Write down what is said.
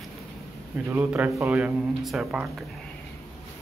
Ini dulu travel yang saya pakai.